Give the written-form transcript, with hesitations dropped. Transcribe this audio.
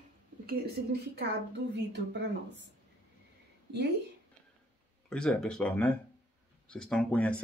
O significado do Vitor para nós. E aí? Pois é, pessoal, né? Vocês estão conhecendo.